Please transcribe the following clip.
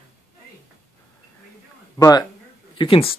But you can